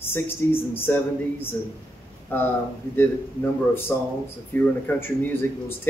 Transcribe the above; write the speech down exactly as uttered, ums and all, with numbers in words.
sixties and seventies, and um, he did a number of songs. If you were into country music, those